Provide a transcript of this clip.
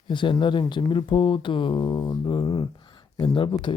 그래서 옛날에 이제 밀포드를 옛날부터.